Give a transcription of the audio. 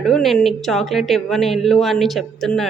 నేను నీకు చాక్లెట్ ఇవ్వను ఎల్లు అని చెప్తున్నాడు.